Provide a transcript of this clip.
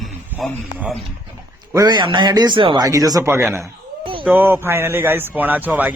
ઓય ઓય, એમના હેડીશ, વાગી જશે પગ એને. તો ફાઇનલી ગાઈસ, 5:45 વાગી.